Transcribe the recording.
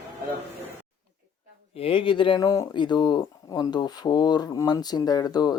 ಹೇಗಿದ್ರೇನು ಇದು ಒಂದು 4 ಮಂತ್ಸಿಂದ ಹಿಡಿದು.